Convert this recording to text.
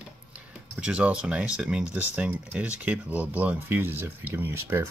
Which is also nice. It means this thing is capable of blowing fuses if they're giving you spare